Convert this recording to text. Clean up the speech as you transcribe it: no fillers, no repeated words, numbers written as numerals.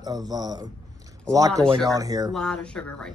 A lot going on here. A lot of sugar right.